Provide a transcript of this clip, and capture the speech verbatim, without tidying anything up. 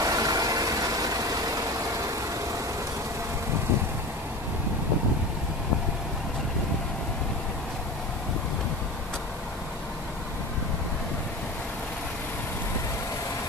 (no speech)